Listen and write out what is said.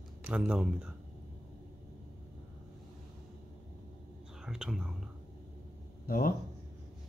안 나옵니다. 살짝 나오나? 나와?